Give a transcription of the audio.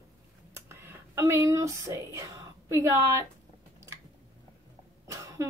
I mean, let's see. We got.